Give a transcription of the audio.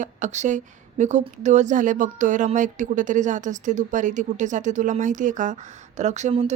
अक्षय, मी खूप दिवस झाले बघतोय, रमा एकटी कुठेतरी जात असते दुपारी, ती कुठे जाते तुला माहिती आहे का? तर अक्षय म्हणतो.